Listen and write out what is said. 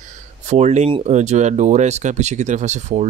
Folding जो है door है इसका, पीछे की तरफ ऐसे फोल्ड।